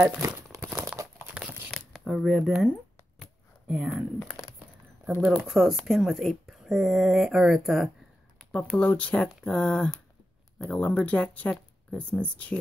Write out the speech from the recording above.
A ribbon and a little clothespin with a play, or it's a buffalo check, like a lumberjack check Christmas tree.